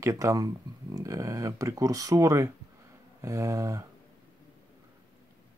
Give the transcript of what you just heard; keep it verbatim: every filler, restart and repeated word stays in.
Там э, прекурсоры. Э,